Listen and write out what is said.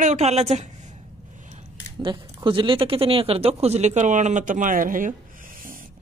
उठा ला चल। देख खुजली तो कितनी कर दो, खुजली करवाने में तो माहिर है यो।